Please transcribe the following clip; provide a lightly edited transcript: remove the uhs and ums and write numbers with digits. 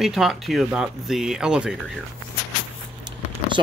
Let me talk to you about the elevator here. So